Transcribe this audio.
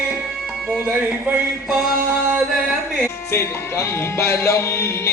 முதல்வள் பாதமே சிற்றம்பலம்.